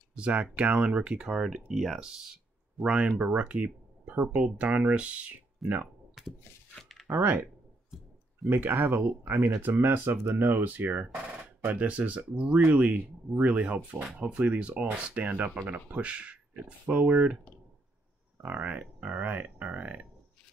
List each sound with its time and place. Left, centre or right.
0.1 s speech: right
5.6 s speech: centre
6.2 s a sound: centre
8.5 s speech: right
18.4 s speech: right